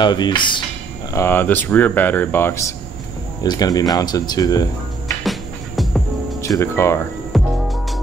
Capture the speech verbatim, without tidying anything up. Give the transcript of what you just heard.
Now these, uh, this rear battery box is gonna be mounted to the to the car.